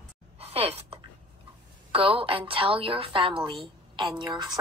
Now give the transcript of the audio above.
Fifth, go and tell your family and your